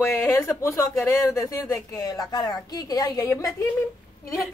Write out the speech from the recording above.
Pues él se puso a querer decir de que la cara aquí, que ya, y ahí metí y dije.